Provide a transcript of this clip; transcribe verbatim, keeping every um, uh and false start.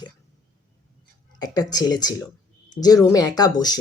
একটা ছেলে ছিল যে রুমে একা বসে।